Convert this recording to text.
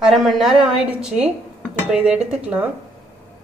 அரை மணி நேரம் ஆயிடுச்சு. இப்போ இதை எடுத்துக்கலாம்.